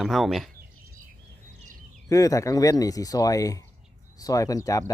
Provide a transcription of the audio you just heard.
ำเฮาแหม คือถ้ากลางเว็นนี่สิซอยเพิ่นจับ